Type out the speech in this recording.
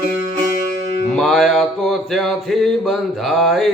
માયા તો ત્યાંથી બંધાય.